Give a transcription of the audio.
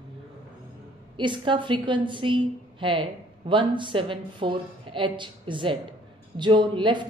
इसका फ्रीक्वेंसी है 174 Hz, जो लेफ्ट।